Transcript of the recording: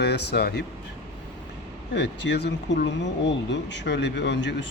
Sahip. Evet, cihazın kurulumu oldu. Şöyle bir önce üst